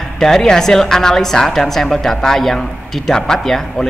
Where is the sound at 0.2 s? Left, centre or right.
Centre.